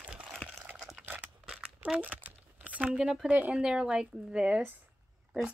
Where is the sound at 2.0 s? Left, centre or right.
Right.